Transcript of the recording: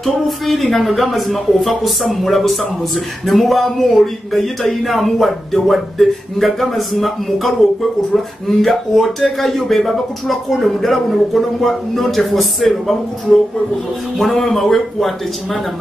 Tobufiiringa nga gamazima ova kusammula busammuzi ne mubaamu oli nga ye tayinaamu wadde wadde, nga gamazima mukalu okwekutula nga oteekayo be babakutula kondomu ddala buno bukondomu bwa not for sale babukutula okwekutula. Mwana wa mama, weekwata ekimana.